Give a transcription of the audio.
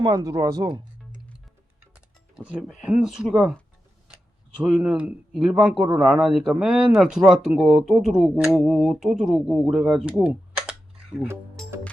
만 들어와서 어떻게 맨날 수리가, 저희는 일반 거를 안 하니까 맨날 들어왔던 거 또 들어오고 또 들어오고 그래가지고. 이거.